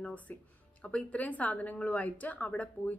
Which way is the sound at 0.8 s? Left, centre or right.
Left.